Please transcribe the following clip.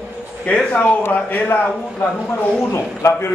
Que esa obra es la número uno, la prioridad.